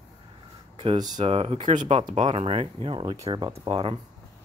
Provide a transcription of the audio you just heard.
Because who cares about the bottom, right? You don't really care about the bottom.